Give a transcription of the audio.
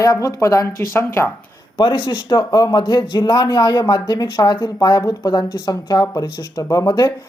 पायाभूत पदांची संख्या परिशिष्ट अ मध्ये, जिल्हानिहाय माध्यमिक शाळेतील पायाभूत पदांची संख्या परिशिष्ट ब मध्ये.